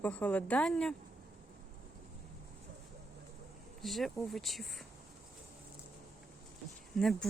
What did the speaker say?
Похолодання. Вже овочів не буде.